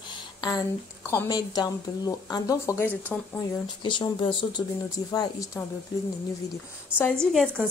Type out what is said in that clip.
and comment down below, and don't forget to turn on your notification bell so to be notified each time we upload a new video. So as you guys can